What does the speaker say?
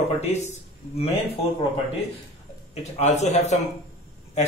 Properties, main four properties. It also have some.